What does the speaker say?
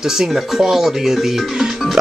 To seeing the quality of the